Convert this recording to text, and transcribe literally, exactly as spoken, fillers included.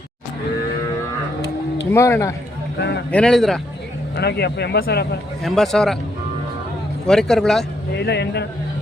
ನಿಮ್ಮವರಣ್ಣ? ಏನು ಹೇಳಿದ್ರ? ಅಣ್ಣಗೆ ಅಪ್ಪ ಎಂಬತ್ತು ಸಾವಿರ ಅಪ್ಪ. ಎಂಬತ್ತು ಸಾವಿರ. ವರಿಕರ್ಗಳ? ಇಲ್ಲ, ಎಂಟು.